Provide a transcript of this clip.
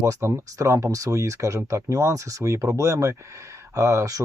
Вас там з Трампом свої, скажімо так, нюанси, свої проблеми. А що